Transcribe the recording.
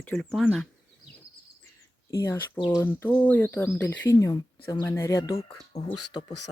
Тюльпана. І аж по тою там дельфініум, це в мене рядок густо посаджений.